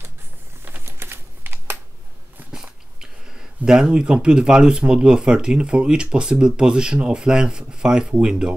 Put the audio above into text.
Then we compute values modulo 13 for each possible position of length 5 window.